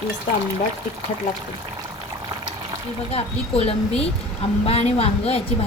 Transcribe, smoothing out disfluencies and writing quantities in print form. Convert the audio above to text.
मस्त आंबट तिखट लागते. ही बघा आपली कोलंबी, आंबा आणि वांग याची भाजी.